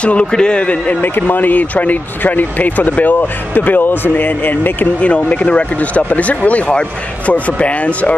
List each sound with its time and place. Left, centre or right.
0.0 s speech: left
1.0 s speech: left
5.0 s speech: left